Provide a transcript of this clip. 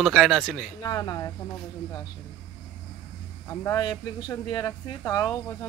Current আসেনি? না না, এখনো পর্যন্ত আসেনি। আমরা অ্যাপ্লিকেশন দিয়ে রাখছি, তাও পর্যন্ত।